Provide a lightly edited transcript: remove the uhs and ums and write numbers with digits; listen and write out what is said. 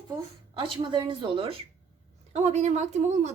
Puf açmalarınız olur. Ama benim vaktim olmadığı